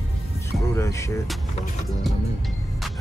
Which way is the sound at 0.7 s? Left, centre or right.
Centre.